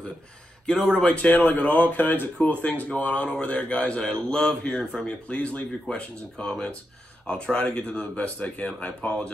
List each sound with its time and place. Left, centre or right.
0.7 s speech: centre
0.9 s a man's voice: centre